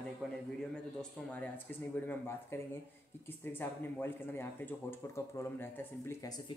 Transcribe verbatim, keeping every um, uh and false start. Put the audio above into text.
एक और नए वीडियो में। तो दोस्तों हमारे आज के इस नई वीडियो में हम बात करेंगे कि किस तरीके से आप अपने मोबाइल के अंदर यहाँ पे जो हॉटस्पॉट का प्रॉब्लम रहता है सिंपली कैसे फिक्स।